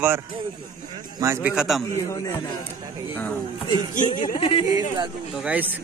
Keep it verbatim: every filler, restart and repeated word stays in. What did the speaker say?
Match भी खत्म। हाँ। तो गाइस।